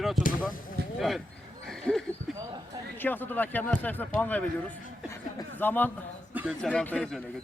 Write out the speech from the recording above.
Miraç Hoca'dan. Evet. 2 haftadır hakemler sayesinde puan kaybediyoruz. Zaman Geçen haftayı söyle.